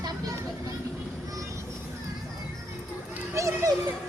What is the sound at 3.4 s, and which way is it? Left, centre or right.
Children playing, right.